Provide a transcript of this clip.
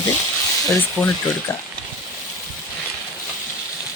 ഒരു സ്പൂൺ ഇട്ട് കൊടുക്കുക.